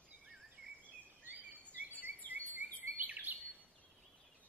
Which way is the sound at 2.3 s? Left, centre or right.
Right.